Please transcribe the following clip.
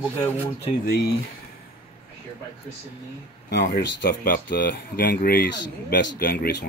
We'll go on to the, oh, here's stuff about the gun grease, best gun grease.